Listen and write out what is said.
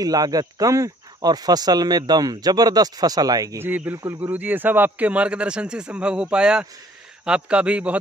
लागत कम और फसल में दम, जबरदस्त फसल आएगी। जी बिल्कुल गुरुजी, ये सब आपके मार्गदर्शन से संभव हो पाया। आपका भी बहुत।